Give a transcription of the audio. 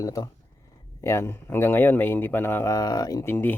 Na to. Yan, hanggang ngayon may hindi pa nakakaintindi.